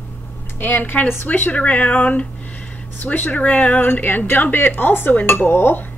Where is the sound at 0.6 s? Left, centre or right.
Left.